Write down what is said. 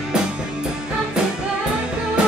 And tobacco.